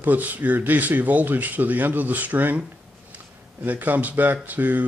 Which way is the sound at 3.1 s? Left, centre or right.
Right.